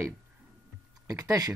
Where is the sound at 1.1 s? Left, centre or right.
Right.